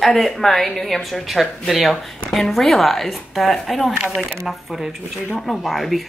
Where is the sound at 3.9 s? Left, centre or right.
Centre.